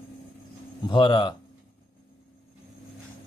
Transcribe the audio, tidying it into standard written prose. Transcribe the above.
ভরা।